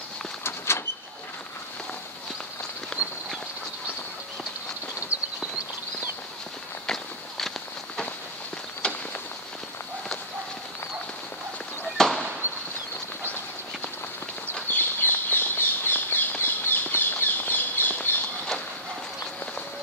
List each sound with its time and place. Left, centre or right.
0.4 s a sound: left
2.9 s walk: centre
6.9 s walk: centre
8.8 s walk: centre
12.0 s fireworks: centre
14.5 s crow: left